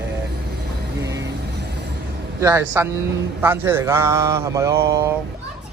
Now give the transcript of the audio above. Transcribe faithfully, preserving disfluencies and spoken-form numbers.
嗯，呢係新單車嚟㗎，係咪哦？